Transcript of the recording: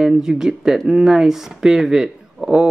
And you get that nice pivot. Oh.